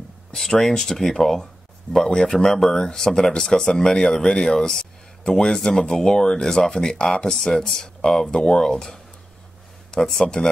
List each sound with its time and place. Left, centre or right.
0.4 s speech: centre
1.4 s a sound: centre
2.3 s speech: centre